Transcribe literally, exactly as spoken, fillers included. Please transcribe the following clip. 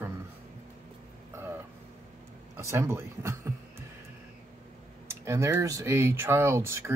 From uh, assembly. And there's a child screaming.